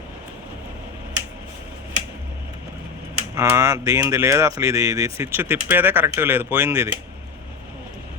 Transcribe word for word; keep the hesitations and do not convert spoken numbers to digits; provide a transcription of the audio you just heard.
దీనిది లేదు అసలు. ఇది ఇది స్విచ్ తిప్పేదే కరెక్ట్గా లేదు, పోయింది ఇది.